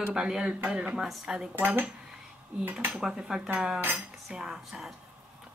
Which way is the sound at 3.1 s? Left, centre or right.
Centre.